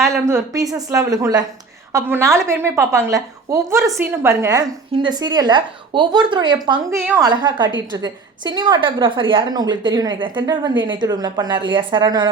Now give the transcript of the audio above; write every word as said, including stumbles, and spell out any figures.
மேலேருந்து ஒரு பீசஸ்லாம் விழுகும்ல, அப்போ நாலு பேருமே பார்ப்பாங்களே. ஒவ்வொரு சீனும் பாருங்கள், இந்த சீரியலில் ஒவ்வொருத்தருடைய பங்கையும் அழகாக காட்டிகிட்ருக்கு. சினிமாட்டோகிராஃபர் யாருன்னு உங்களுக்கு தெரியும்னு நினைக்கிறேன். தென்றல் வந்து என்னை தொடும்ல பண்ணார் இல்லையா, சரவணன்.